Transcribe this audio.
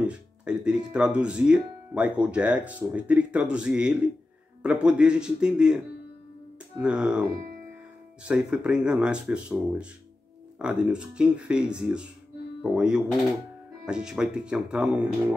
Aí ele teria que traduzir Michael Jackson, ele teria que traduzir ele para poder a gente entender. Não, isso aí foi para enganar as pessoas. Ah, Denilson, quem fez isso? Bom, aí a gente vai ter que entrar num